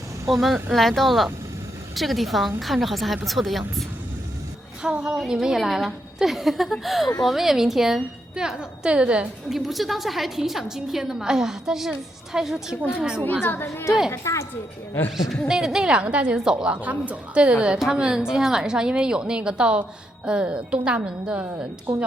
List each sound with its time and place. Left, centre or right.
0.3 s a woman's voice: centre
4.8 s a woman's voice: centre
9.5 s a woman's voice: centre
13.4 s a woman's voice: left
14.1 s a woman's voice: left
15.4 s a woman's voice: centre
16.8 s a woman's voice: right